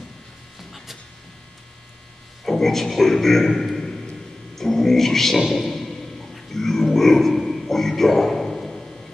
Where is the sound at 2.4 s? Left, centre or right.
Centre.